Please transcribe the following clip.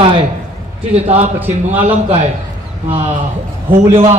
Chuti tah a Pathen munga lamkai, hou leuva.